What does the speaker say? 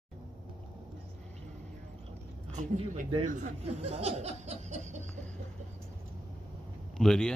I don't give a damn if you give them all. Lydia.